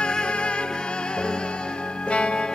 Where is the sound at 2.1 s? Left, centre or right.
Left.